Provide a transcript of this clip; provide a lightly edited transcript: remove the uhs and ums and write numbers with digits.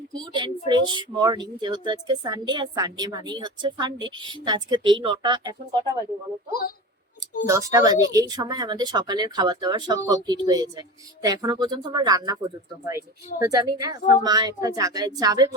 Good and fresh morning. যেহেতু আজকে Sunday, আর Sunday মানেই হচ্ছে ফান্ডে। তো আজকে এই 9টা, এখন কটা বাজে বলো তো? 10টা বাজে। এই সময় আমাদের সকালের খাবার দাবার সব কমপ্লিট হয়ে যায়। তো এখনো পর্যন্ত আমার রান্না পর্যন্ত হয়নি। তো জানি না এখন মা একটা জায়গায় যাবে।